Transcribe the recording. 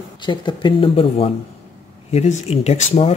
Check the pin number 1. Here is index mark.